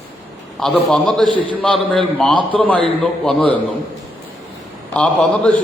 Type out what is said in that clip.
അത് 12 ശിഷ്യന്മാരുടെ മേൽ മാത്രമായിരുന്നു വന്നതെന്നും ആ 12.